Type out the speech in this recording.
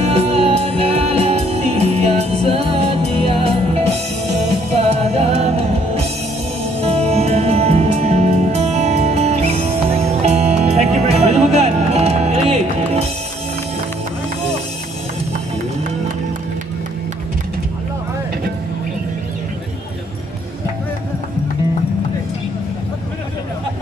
Hati yang setia padamu. Thank you very much. Bukan. Ini.